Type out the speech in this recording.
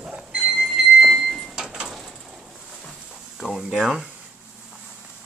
Going down.